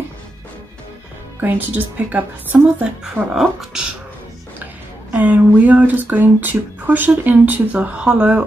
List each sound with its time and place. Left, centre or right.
1.4 s speech: right
3.0 s speech: centre
5.1 s speech: centre